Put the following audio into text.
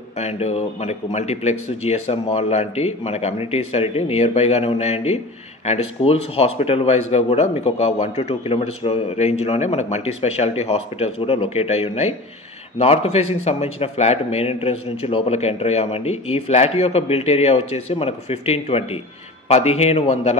And మనకు multiplex, GSM mall లాంటి మనకు అమ్యూనిటీస్ అనేవి నియర్ బైగానే ఉన్నాయండి. And schools, hospital వైజ్గా కూడా మీకు ఒక 1 to 2 kilometres రేంజ్లోనే మనకు multi speciality hospitals కూడా లొకేట్ అయి ఉన్నాయి. నార్త్ ఫేసింగ్ సంబంధించిన flat main entrance నుంచి లోపలికి ఎంటర్ అయ్యామండి. ఈ ఫ్లాట్ యొక్క బిల్ట్ ఏరియా వచ్చేసి మనకు 1520, 1500.